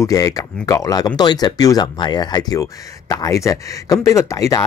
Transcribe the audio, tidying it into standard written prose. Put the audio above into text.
嘅感覺啦。咁當然隻錶就唔係啊，係條帶啫。咁俾個底大家。